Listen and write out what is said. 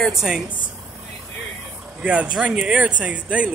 Air tanks. You gotta drain your air tanks daily.